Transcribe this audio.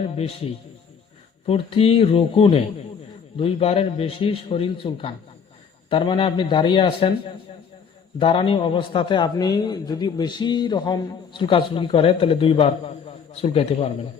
বেশি, প্রতি রুকুনে দুইবারের বেশি শরীর চুলকান। তার মানে আপনি দাঁড়িয়ে আছেন, দাঁড়ানি অবস্থাতে আপনি যদি বেশি রকম চুলকাচুলকি করে তাহলে দুইবার চুলকাইতে পারবেন।